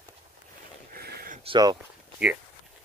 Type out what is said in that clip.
So, yeah.